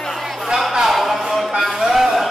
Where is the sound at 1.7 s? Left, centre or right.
Centre.